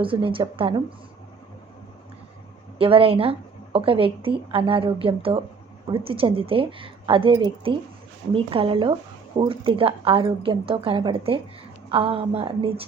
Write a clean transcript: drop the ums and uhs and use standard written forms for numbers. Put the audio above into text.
నేను చెప్తాను. ఎవరైనా ఒక వ్యక్తి అనారోగ్యంతో మృతి చెందితే అదే వ్యక్తి మీ కలలో పూర్తిగా ఆరోగ్యంతో కనబడితే.